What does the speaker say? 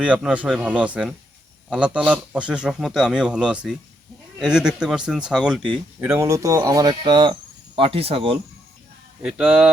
আপনারা সবাই ভালো আছেন। আল্লাহ তাআলার অশেষ রহমতে আমিও ভালো আছি। এই যে দেখতে পাচ্ছেন ছাগলটি, এটা মূলত আমার একটা পাঠি ছাগল। এটা